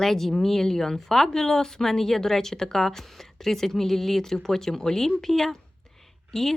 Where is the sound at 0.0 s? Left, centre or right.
Centre.